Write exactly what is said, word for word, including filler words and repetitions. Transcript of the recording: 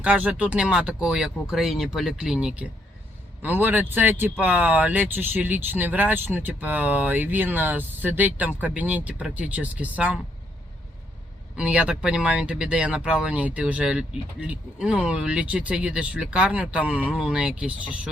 Каже, тут нема такого, як в Україні, поліклініки. Говорить, це типа лечащий личный врач, ну, типа, і він е, сидить там в кабінеті практично сам. Ну, я так розумію, він тобі дає направлення, і ти вже лі- ну, лічиться їдеш в лікарню, там, ну, на якісь чи що.